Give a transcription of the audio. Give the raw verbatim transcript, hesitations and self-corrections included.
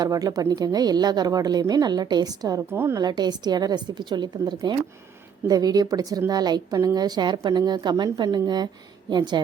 கருவாடில் பண்ணிக்கோங்க. எல்லா கருவாடுலேயுமே நல்லா டேஸ்ட்டாக இருக்கும். நல்லா டேஸ்டியான ரெசிபி சொல்லி தந்திருக்கேன். இந்த வீடியோ பிடிச்சிருந்தா லைக் பண்ணுங்கள், ஷேர் பண்ணுங்கள், கமெண்ட் பண்ணுங்கள். என் சேனல்.